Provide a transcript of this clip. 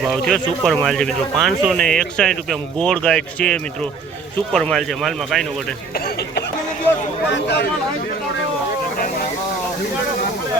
ભાવ છે. સુપર માલ છે મિત્રો. 561 રૂપિયા ગોળ ગાઈડ છે મિત્રો. સુપર માલ છે, માલમાં કાંઈ ન ઘટે.